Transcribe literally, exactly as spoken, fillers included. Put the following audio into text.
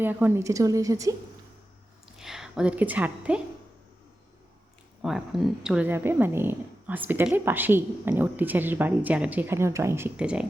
এখন নিচে চলে এসেছি ওদেরকে ছাড়তে। ও এখন চলে যাবে মানে হসপিটালের পাশেই, মানে ওর টিচারের বাড়ি, যেখানে ও ড্রয়িং শিখতে যায়।